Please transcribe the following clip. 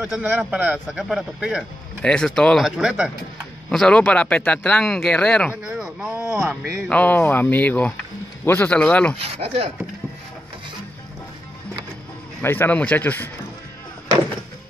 Echando ganas para sacar para tortilla. Eso es todo. Para chuleta. Un saludo para Petatlán Guerrero. No, amigo. No, amigo. Gusto saludarlo. Gracias. Ahí están los muchachos.